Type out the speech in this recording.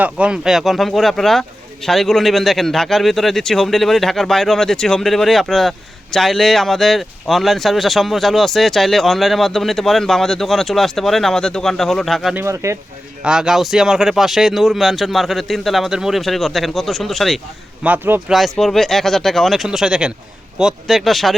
Confirm করে আপনারা শাড়িগুলো নেবেন। দেখেন, ঢাকার ভিতরে দিচ্ছি হোম ডেলিভারি, ঢাকার বাইরেও আমরা দিচ্ছি হোম ডেলিভারি। আপনারা চাইলে আমাদের অনলাইন সার্ভিসটা সম্ভব চালু আছে, চাইলে অনলাইনের মাধ্যমে নিতে পারেন বা আমাদের দোকানে চলে আসতে পারেন। আমাদের দোকানটা হলো ঢাকা নিউ মার্কেট, গাউসিয়া মার্কেটের পাশেই নূর ম্যানশন মার্কেটের তিনতলা আমাদের মরিয়ম শাড়ি ঘর। দেখেন কত সুন্দর শাড়ি, মাত্র প্রাইস পড়বে 1000 টাকা। অনেক সুন্দর শাড়ি, দেখেন প্রত্যেকটা শাড়ি।